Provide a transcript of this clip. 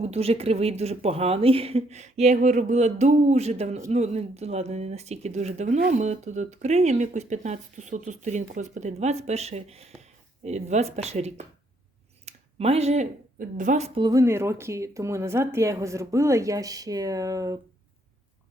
Дуже кривий, дуже поганий. Я його робила дуже давно. Ну, не, ладно, не настільки дуже давно. Ми тут відкриємо якусь 15-ту соту сторінку, господи, 21 рік. Майже 2,5 роки тому назад я його зробила. Я ще.